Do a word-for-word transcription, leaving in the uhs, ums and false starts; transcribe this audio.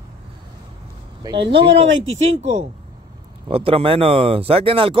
El número veinticinco. Otro menos. Saquen al